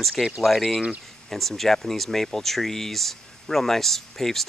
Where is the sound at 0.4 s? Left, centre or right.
Centre.